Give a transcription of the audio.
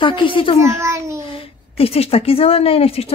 Taky si to... Zelený. Ty chceš taky zelený, nechceš to.